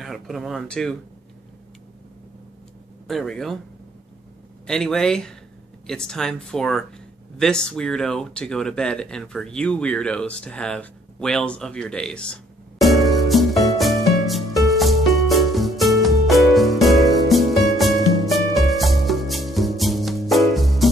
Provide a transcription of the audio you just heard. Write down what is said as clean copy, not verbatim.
How to put them on too. There we go. Anyway, it's time for this weirdo to go to bed and for you weirdos to have whales of your days.